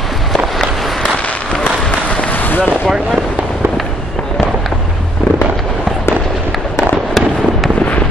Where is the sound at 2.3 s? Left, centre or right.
Left.